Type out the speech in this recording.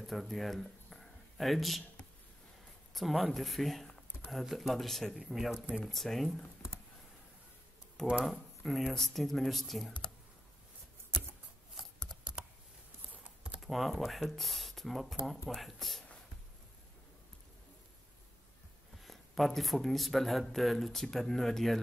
ديال Edge، ثم ندير فيه هاد l'adresse هادي 192.160.68.1 ثم .1. Par défaut بالنسبة لهاد le type، هاد النوع ديال.